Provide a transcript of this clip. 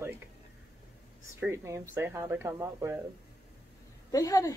Like, street names they had to come up with. They had to